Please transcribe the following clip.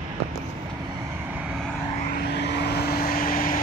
(no speech)